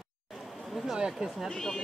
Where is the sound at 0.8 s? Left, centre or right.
Centre.